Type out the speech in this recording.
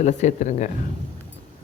இதில் சேர்த்துருங்க.